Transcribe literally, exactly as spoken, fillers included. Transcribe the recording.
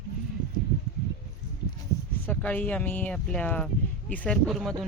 सकाळी आम्ही आपल्या इसरपूरमधून.